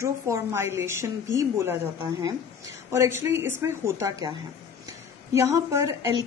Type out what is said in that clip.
Hydroformylation भी बोला जाता है। और एक्चुअली इसमें होता क्या है, यहाँ पर